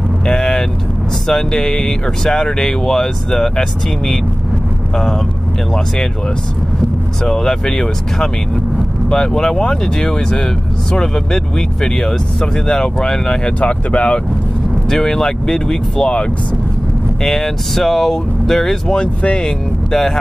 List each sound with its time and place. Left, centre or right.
0.3 s vehicle: centre
1.2 s speech: centre
7.2 s speech: centre
13.6 s speech: left
14.9 s speech: centre
17.2 s speech: centre
18.9 s speech: left